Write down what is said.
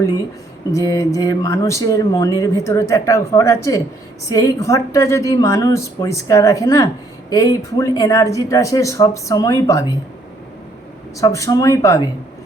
বলি যে মানুষের মনের ভেতরে তো একটা ঘর আছে, সেই ঘরটা যদি মানুষ পরিষ্কার রাখে না, এই ফুল এনার্জিটা সে সব সময় পাবে, সব সময় পাবে।